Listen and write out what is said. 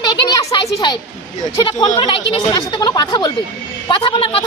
ডেকে নিয়ে আসছে আইসি সাহেব, সেটা ফোন করে ডেকে নিয়ে এসে তার সাথে কোনো কথা বলবে, কথা বলার কথা।